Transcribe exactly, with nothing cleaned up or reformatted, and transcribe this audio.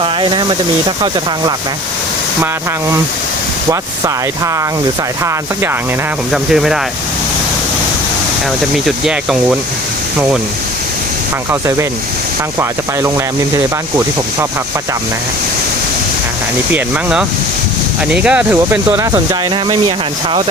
ซ้ายนะมันจะมีถ้าเข้าจะทางหลักนะ มาทาง วัดสายทางหรือสายทานสักอย่างเนี่ยนะฮะผมจำชื่อไม่ได้ อ่ามันจะมีจุดแยกตรงนู้น นู่น ทางเข้าเซเว่นทางขวาจะไปโรงแรมริมทะเลบ้านกูดที่ผมชอบพักประจำนะฮะ อ่าอันนี้เปลี่ยนมั่งเนาะ อันนี้ก็ถือว่าเป็นตัวน่าสนใจนะฮะไม่มีอาหารเช้าแต่